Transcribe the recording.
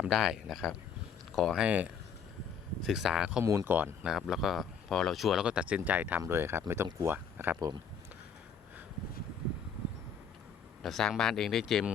ำได้นะครับ ขอให้ ศึกษาข้อมูลก่อนนะครับ แล้วก็พอเราชัวร์แล้วก็ตัดสินใจทำเลยครับ ไม่ต้องกลัวนะครับผม เราสร้างบ้านเองได้เจม